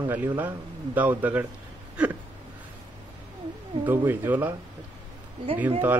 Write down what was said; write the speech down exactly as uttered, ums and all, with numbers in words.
लिवला दाऊद दगड़। दोबई झोला भीम।